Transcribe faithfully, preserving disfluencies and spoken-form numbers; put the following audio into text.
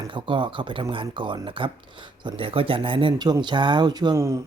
เขาก็เข้าไปทำงานก่อนนะครับ ส่วนใหญ่ก็จะหนาแน่นช่วงเช้าช่วง